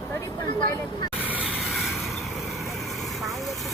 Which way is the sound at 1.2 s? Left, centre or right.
Centre.